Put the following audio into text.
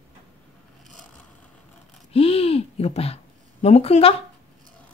이것 봐요. 너무 큰가?